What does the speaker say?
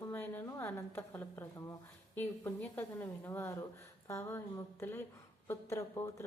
అల్పమైనను అనంత ఫలప్రదము. ఈ పుణ్యకథను వినువారు పాప విముక్తులై పుత్ర పౌత్ర.